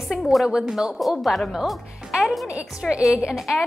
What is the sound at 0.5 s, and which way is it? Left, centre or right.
Speech, centre.